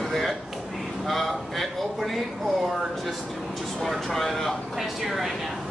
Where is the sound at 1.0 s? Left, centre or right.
Centre.